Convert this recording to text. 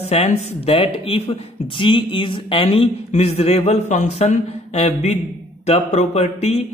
Sense that if g is any measurable function with the property.